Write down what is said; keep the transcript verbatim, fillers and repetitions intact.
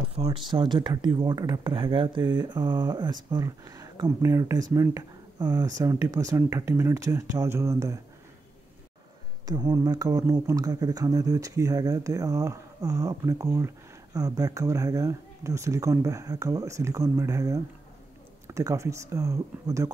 Fast charger thirty watt adapter ہیگا تے as per company advertisement seventy percent thirty minute چ charge ہو جاندا ہے۔ اتے ہن میں کور نوں اوپن کر کے دکھاؤندا ایہدے وچ کی ہیگا۔ اتے آ اپنے کول بیک کور ہیگا، جو silicone cover silicone made ہیگا اتے کافی ودھیا۔